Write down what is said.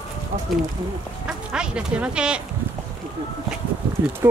はい、いらっしゃいませ。一等。